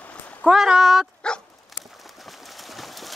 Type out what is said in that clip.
Koerad!